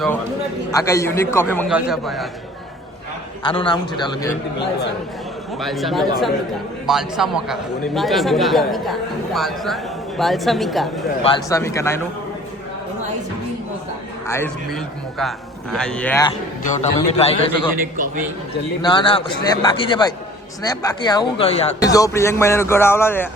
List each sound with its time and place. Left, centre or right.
0.7 s speech: centre
3.4 s speech: centre
5.5 s a man's voice: centre
11.2 s speech: centre
14.3 s a man's voice: centre
17.9 s a man's voice: right
18.8 s speech: centre